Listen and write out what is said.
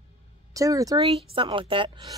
2 or 3, something like that.